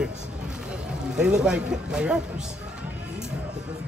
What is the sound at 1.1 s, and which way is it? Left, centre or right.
Speech, centre.